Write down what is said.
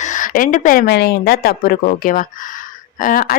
ரெண்டு பேர் மேலேயும் தான் தப்பு இருக்கும், ஓகேவா?